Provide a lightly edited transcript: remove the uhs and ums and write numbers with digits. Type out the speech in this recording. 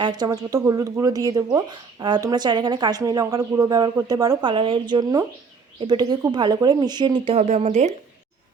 1 চামচ মতো হলুদ গুঁড়ো দিয়ে দেবো। তোমরা চাইলে এখানে কাশ্মীরি লঙ্কার গুঁড়ো ব্যবহার করতে পারো কালারের জন্য। এবার এটাকে খুব ভালো করে মিশিয়ে নিতে হবে আমাদের।